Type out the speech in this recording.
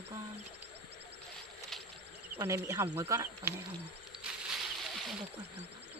Con. Quả này bị hỏng rồi con ạ, quả này hỏng rồi. Không có quả nào.